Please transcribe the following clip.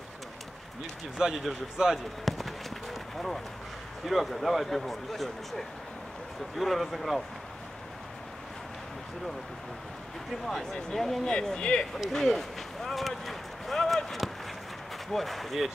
Не жди, сзади держи, сзади. Хорош. Серега, давай бегом, еще один. Чтоб Юра разыгрался. Серега тут. Не-не-не. Право один, право один. Речь.